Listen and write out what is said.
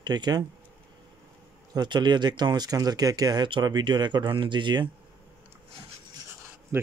ठीक है। तो चलिए देखता हूँ इसके अंदर क्या क्या है, थोड़ा वीडियो रिकॉर्ड होने दीजिए।